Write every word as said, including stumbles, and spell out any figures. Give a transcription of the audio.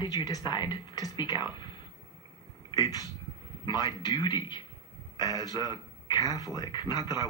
Did you decide to speak out? It's my duty as a Catholic. Not that I